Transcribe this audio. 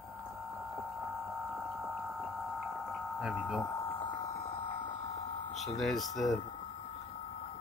There we go. So there's the